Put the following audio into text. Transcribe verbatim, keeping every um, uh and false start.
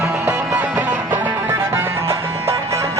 (no speech)